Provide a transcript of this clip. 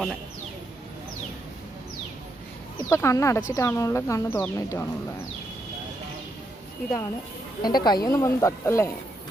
ഇപ്പം കണ്ണടച്ചിട്ടാണോ ഉള്ളത്, കണ്ണ് തുറന്നിട്ടാണോ ഉള്ളത്? ഇതാണ്. എന്റെ കൈയൊന്നും വന്ന് തട്ടല്ലേ.